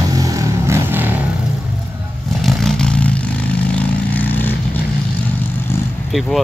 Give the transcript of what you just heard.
People